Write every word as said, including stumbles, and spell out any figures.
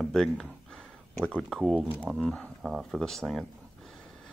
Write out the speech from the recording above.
A big liquid cooled one uh, for this thing. It